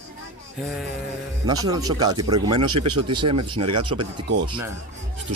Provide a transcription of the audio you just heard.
Να σου ρωτήσω κάτι. Προηγουμένως είπες ότι είσαι με τους συνεργάτες σου απαιτητικός. Ναι. Στους